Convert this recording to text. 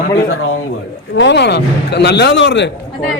Wrong ആണോ? നല്ലതാന്ന് പറഞ്ഞേ.